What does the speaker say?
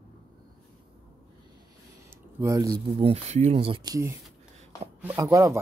Vários Bulbophyllums aqui. Agora vai.